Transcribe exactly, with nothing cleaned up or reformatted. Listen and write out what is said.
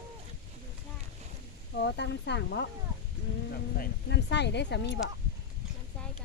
โอ้ตักน้ำสั่งบ่อืมน้ำใส่ได้สามีบ่ น้ำใจ.